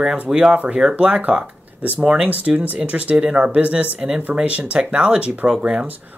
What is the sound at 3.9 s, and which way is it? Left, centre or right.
Speech, centre.